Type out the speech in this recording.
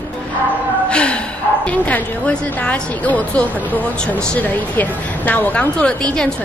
今天感觉会是大家一起跟我做很多蠢事的一天。那我刚做的第一件蠢。